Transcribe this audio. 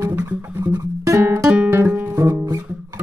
(no speech)